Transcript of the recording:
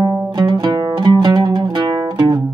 (no speech)